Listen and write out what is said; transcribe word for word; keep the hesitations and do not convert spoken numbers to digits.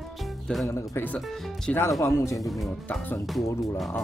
的那个那个配色，其他的话目前就没有打算多入了啊。